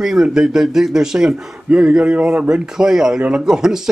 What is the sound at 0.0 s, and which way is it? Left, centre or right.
A man's voice, centre.